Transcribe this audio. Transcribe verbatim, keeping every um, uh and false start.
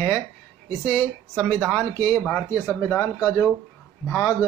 है। इसे संविधान के, भारतीय संविधान का जो भाग।